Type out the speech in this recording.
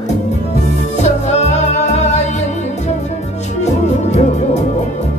쌓인 정치요.